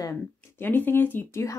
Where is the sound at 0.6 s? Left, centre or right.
Left.